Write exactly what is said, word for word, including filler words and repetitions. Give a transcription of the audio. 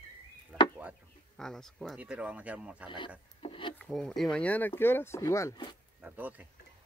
Las cuatro. A las cuatro. Sí, pero vamos a ir a almorzar a la casa. Oh, ¿y mañana qué horas? Igual. Las doce.